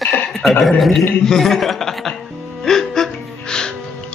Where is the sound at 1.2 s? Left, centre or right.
Centre.